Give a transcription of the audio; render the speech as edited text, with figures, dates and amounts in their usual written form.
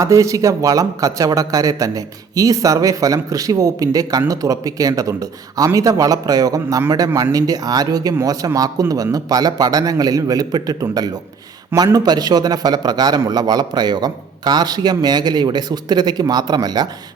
പ്രാദേശിക വളം കച്ചവടക്കാരെ തന്നെ. ഈ സർവേ ഫലം കൃഷിവകുപ്പിന്റെ കണ്ണു തുറപ്പിക്കേണ്ടതുണ്ട്. അമിത വളപ്രയോഗം നമ്മുടെ മണ്ണിന്റെ ആരോഗ്യം മോശമാക്കുന്നുവെന്ന് പല പഠനങ്ങളിലും വെളിപ്പെട്ടിട്ടുണ്ടല്ലോ. മണ്ണു പരിശോധന ഫലപ്രകാരമുള്ള വളപ്രയോഗം കാർഷിക മേഖലയുടെ സുസ്ഥിരതയ്ക്ക് മാത്രമല്ല,